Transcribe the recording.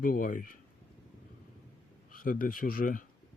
Бивають. Все десь уже.